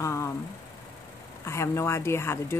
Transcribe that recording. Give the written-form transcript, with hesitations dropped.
I have no idea how to do